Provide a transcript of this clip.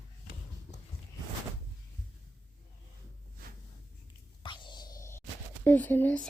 Üzümün.